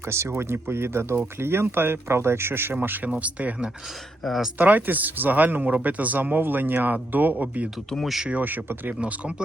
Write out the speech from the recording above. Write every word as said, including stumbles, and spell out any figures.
Сьогодні поїде до клієнта, правда, якщо ще машина встигне. Е, Старайтесь в загальному робити замовлення до обіду, тому що його ще потрібно скомплектувати.